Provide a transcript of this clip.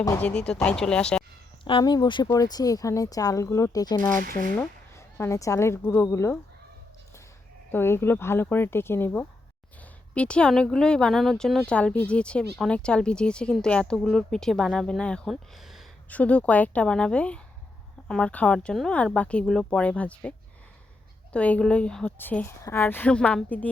ভেজে দিই, তো তাই চলে আসে। আমি বসে পড়েছি এখানে চালগুলো টেকে নেওয়ার জন্য, মানে চালের গুঁড়োগুলো। তো এগুলো ভালো করে টেকে নেব। পিঠে অনেকগুলোই বানানোর জন্য চাল ভিজিয়েছে, অনেক চাল ভিজিয়েছে, কিন্তু এতগুলোর পিঠে বানাবে না এখন, শুধু কয়েকটা বানাবে আমার খাওয়ার জন্য, আর বাকিগুলো পরে ভাজবে। তো এগুলোই হচ্ছে। আর মাম্পি দিয়ে।